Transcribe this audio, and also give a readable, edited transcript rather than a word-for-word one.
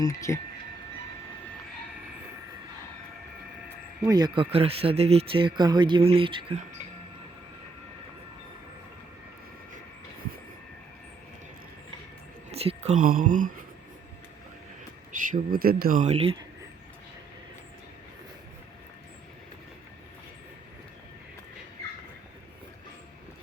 Ой, яка краса, дивіться, яка годівничка. Цікаво, що буде далі.